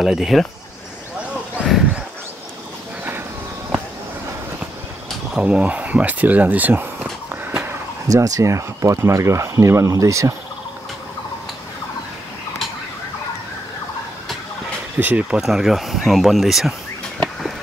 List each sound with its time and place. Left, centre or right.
0.0 s speech: centre
1.6 s a sound: centre
5.3 s speech: centre
8.1 s speech: right
15.0 s speech: right
15.4 s speech: centre